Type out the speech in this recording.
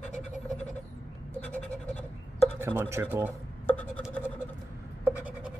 Come on, triple.